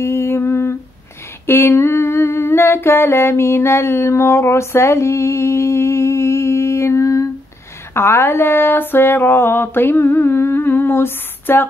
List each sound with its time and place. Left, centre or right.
0.0 s humming: left
7.9 s speech: left